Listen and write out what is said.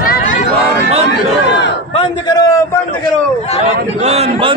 बंद करो, बंद करो।